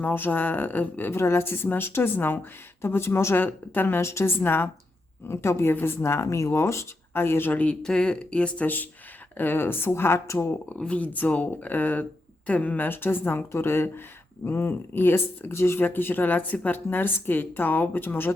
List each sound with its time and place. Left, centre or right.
0.0 s speech: left
1.1 s speech: left
3.3 s speech: left
4.0 s speech: left
4.4 s speech: left
5.3 s speech: left
7.1 s speech: left
7.5 s speech: left
7.8 s speech: centre
8.6 s speech: left
10.8 s speech: centre; by 15.8 s left
15.8 s speech: left